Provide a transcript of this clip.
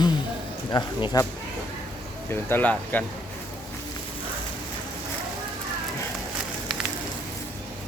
อ่ะนี่ครับ เดินตลาดกัน